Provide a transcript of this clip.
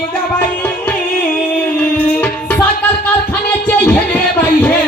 बाई. साखर कारखान्याचे हेने बाई हे.